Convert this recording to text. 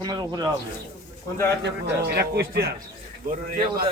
উপরে হবে। কোন জায়গা? এটা কুষ্টিয়ার।